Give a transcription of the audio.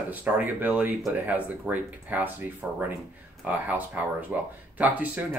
The starting ability, but it has the great capacity for running house power as well. Talk to you soon.